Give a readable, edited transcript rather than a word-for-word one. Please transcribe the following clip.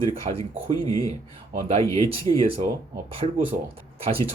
가진 코인이 나의 예측에 의해서 팔고서 다시.